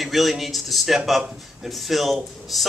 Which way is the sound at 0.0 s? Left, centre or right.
Centre.